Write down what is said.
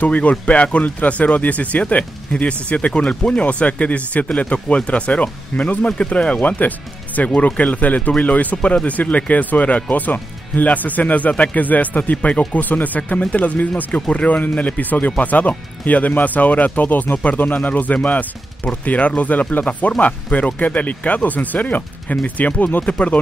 Teletubby golpea con el trasero a 17 y 17 con el puño, o sea que 17 le tocó el trasero. Menos mal que trae guantes. Seguro que el Teletubby lo hizo para decirle que eso era acoso. Las escenas de ataques de esta tipa y Goku son exactamente las mismas que ocurrieron en el episodio pasado. Y además ahora todos no perdonan a los demás por tirarlos de la plataforma. Pero qué delicados, en serio. En mis tiempos no te perdonaban.